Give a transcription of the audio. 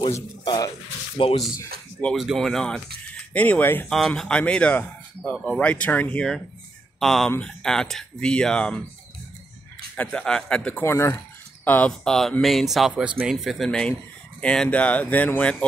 Was going on. Anyway, I made a right turn here at the corner of Main, Southwest Main, 5th and Main, and then went.